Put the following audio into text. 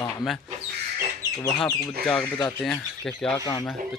काम है, तो वहाँ आपको जाकर बताते हैं कि क्या काम है। तो।